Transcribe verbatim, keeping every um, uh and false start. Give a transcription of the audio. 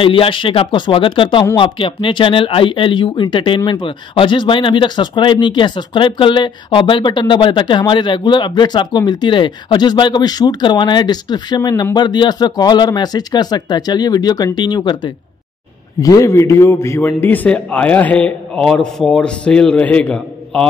इलियास शेख आपका स्वागत करता हूं आपके अपने channel I L U entertainment पर। और जिस भाई ने अभी तक सब्सक्राइब नहीं किया, सब्सक्राइब कर ले और बेल बटन दबा ले ताकि हमारे रेगुलर अपडेट्स आपको मिलती रहे। और जिस भाई को भी शूट करवाना है, डिस्क्रिप्शन में नंबर दिया, उस पर कॉल और मैसेज कर सकता है। चलिए वीडियो कंटिन्यू करते। ये वीडियो भिवंडी से आया है और फॉर सेल रहेगा।